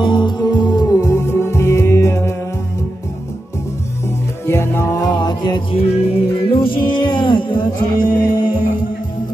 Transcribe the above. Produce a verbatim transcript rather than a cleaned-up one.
Cu phụ nia ya nó tia chi lu xia cơ chế.